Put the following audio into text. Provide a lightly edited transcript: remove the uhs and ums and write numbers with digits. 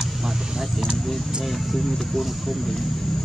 មកទៅដាច់ទាំងវាស៊ូមានតកូនធំវិញ។